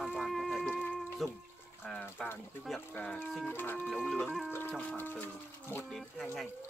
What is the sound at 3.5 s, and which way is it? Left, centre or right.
Speech, left.